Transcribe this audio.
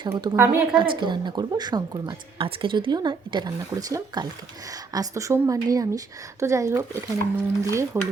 স্বাগত বন্ধুরা। আজকে রান্না করব শঙ্কর মাছ। আজকে যদিও না, এটা রান্না করেছিলাম কালকে। আজ তো সোমবার, নিরামিষ। তো যাই হোক, এখানে নুন দিয়ে হলুদ।